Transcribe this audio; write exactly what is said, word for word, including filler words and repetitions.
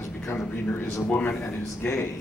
Become the premier is a woman and is gay.